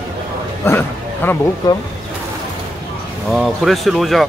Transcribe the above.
하나 먹을까? 아, fresh 로자.